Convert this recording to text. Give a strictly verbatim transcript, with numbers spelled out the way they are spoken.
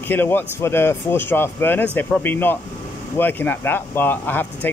Kilowatts for the forced draft burners. They're probably not working at that, but I have to take